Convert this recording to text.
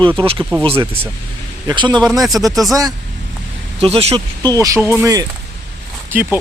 Буде трошки повозитися. Якщо не вернеться ДТЗ, то за счет того, що вони типу.